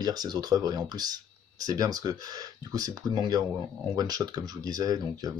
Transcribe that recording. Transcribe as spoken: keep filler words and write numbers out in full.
Lire ses autres œuvres, et en plus c'est bien parce que du coup c'est beaucoup de mangas en, en one shot comme je vous disais, donc vous